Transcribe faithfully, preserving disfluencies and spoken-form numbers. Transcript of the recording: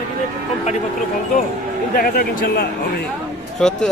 কম, পানিপত্র কম তো, কিন্তু দেখা যাক, ইনশাল্লাহ হবে। সত্তর।